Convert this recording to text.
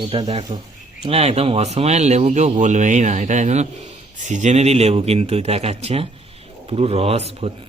এটা দেখো, হ্যাঁ একদম অসময়ের লেবু কেউ বলবেই না, এটা একদম সিজনেরই লেবু কিন্তু দেখাচ্ছে, পুরো রস ভর্তি।